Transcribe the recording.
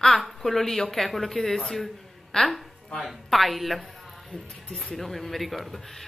Ah, quello lì, ok, quello che si... Eh? Pile. Pile. Tutti questi nomi non mi ricordo.